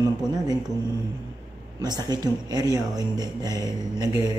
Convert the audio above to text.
Naman po natin kung masakit yung area o hindi dahil nagre